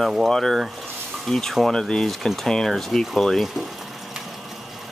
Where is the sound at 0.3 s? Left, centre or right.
Centre.